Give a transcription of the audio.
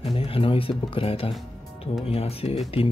मैंने हनोई से बुक कराया था, तो यहाँ से 3